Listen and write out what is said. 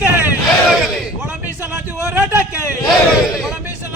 ಒಳ ಮೀಸಲಾತಿ ಹೋರಾಟಕ್ಕೆ, ಒಳ ಮೀಸಲಾತಿ.